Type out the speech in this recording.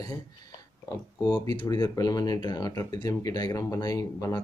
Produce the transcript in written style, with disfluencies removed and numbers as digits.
हैं। आपको अभी थोड़ी देर पहले मैंने ट्रेपेजियम की डायग्राम बना।